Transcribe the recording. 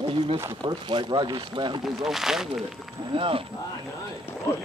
You missed the first flight. Roger slammed his own plane with it. I know. Ah, nice. Oh,